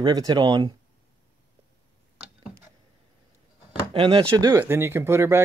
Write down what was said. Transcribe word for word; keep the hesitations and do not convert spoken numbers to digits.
Riveted on. And that should do it. Then you can put her back.